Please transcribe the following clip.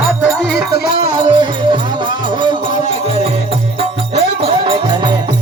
જીત મારે આવા હો મારા ઘરે, એ મારે ઘરે.